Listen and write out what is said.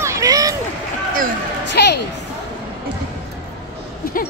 It was a chase.